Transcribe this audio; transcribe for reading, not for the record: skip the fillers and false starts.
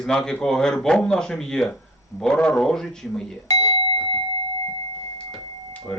Знак якого гербом нашим є, бора рожичі ми є.